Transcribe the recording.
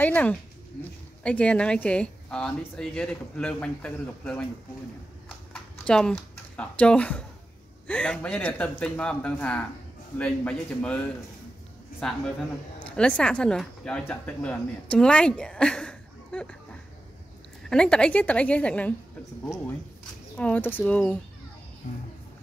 អីហ្នឹងអីគេអាហ្នឹងអីគេ? អានេះស្អីគេទេ កំភ្លើងបាញ់ទឹកឬកំភ្លើងបាញ់ពពុះនេះ? ចំចូល ដឹងមិនទេ ទៅទិញមកមិនដឹងថាលេងមិនទេ ចាំមើលសាកមើលសិនណា។ ឥឡូវសាកសិនមើល។ គេឲ្យចាក់ទឹកលើអានេះ។ ចម្លែកអាហ្នឹងទឹកអីគេ ទឹកអីគេទឹកហ្នឹង? ទឹកសាប៊ូហ៎។ អូ ទឹកសាប៊ូ។